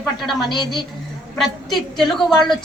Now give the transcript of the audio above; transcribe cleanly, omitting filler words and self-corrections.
చేపట్టడం అనేది ప్రతి తెలుగు వాళ్ళు.